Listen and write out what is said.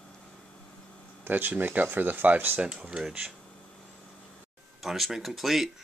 That should make up for the 5 cent overage. Punishment complete.